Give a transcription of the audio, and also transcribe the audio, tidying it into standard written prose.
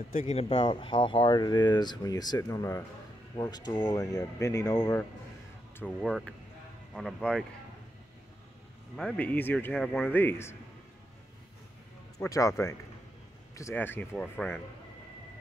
Thinking about how hard it is when you're sitting on a work stool and you're bending over to work on a bike, it might be easier to have one of these. What y'all think? Just asking for a friend.